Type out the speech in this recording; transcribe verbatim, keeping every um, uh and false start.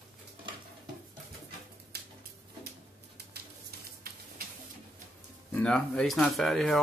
Nå, er I snart færdige herovre?